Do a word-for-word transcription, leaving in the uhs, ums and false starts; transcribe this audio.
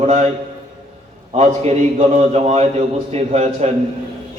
আজকের এই গণজমায়েতে উপস্থিত হয়েছেন।